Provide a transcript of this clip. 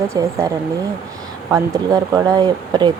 చేశారండి. పంతులు గారు కూడా.